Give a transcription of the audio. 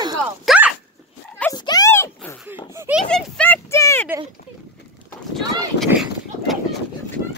Go! Escape! He's infected!